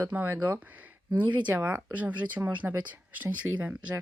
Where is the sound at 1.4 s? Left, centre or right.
Centre.